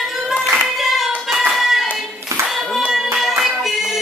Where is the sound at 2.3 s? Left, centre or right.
Right.